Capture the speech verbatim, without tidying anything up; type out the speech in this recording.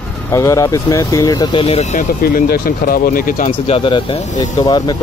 अगर आप इसमें तीन लीटर तेल नहीं रखते हैं तो फ्यूल इंजेक्शन ख़राब होने के चांसेस ज़्यादा रहते हैं। एक दो बार में।